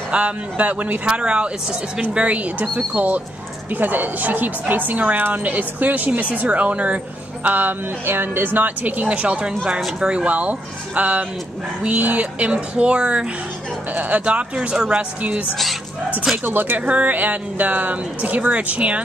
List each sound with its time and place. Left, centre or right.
0.1 s a woman's voice: right
8.0 s speech: right
8.5 s speech: right
13.9 s speech: right
16.4 s a woman's voice: right